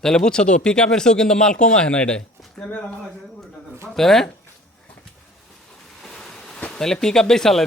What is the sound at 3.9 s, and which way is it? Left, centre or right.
Speech, centre.